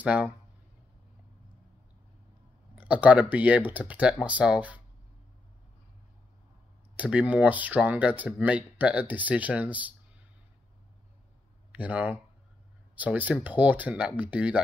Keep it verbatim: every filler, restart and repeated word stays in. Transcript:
Now. I gotta be able to protect myself, to be more stronger, to make better decisions, you know. So it's important that we do that.